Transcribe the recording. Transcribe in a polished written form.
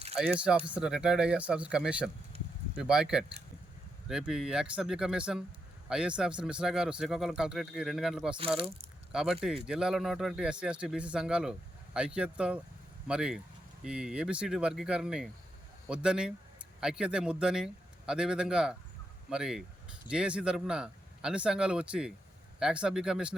IAS officer, retired IAS officer commission we boycott. రేపు ఈ ex సభ్య commission IAS officer Mishra గారు శ్రీకాకుళం కలెక్టరేట్కి 2 గంటలకు వస్తున్నారు. కాబట్టి జిల్లాలో ఉన్నటువంటి SC, ST, BC సంఘాలు ఐక్యతతో మరి ఈ ABCD వర్గీకరణని వద్దని, ఐక్యతే ముద్దని, అదేవిధంగా మరి జేఏసీ తరఫున అన్ని సంఘాలు వచ్చి ఏకసభ్య కమిషన్.